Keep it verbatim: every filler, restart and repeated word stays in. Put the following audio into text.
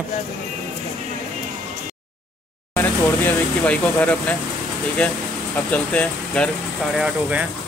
मैंने छोड़ दिया विक्की भाई को घर अपने, ठीक है। अब चलते हैं घर, साढ़े आठ हो गए हैं।